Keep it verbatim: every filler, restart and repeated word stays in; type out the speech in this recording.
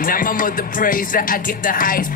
Now my mother prays that I get the highest.